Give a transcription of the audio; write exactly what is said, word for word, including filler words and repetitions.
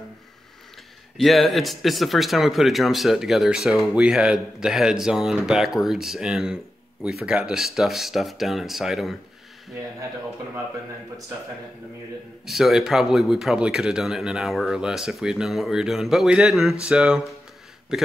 Yeah, it's it's the first time we put a drum set together, so we had the heads on backwards and we forgot to stuff stuff down inside them. Yeah, and had to open them up and then put stuff in it and to mute it. And So it probably, we probably could have done it in an hour or less if we had known what we were doing, but we didn't, so.